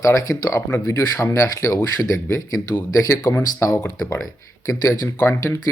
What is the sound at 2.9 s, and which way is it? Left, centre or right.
Speech, left.